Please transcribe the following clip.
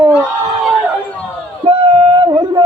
Joy Hari.